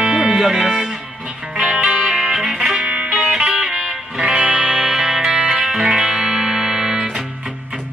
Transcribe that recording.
これ右側です。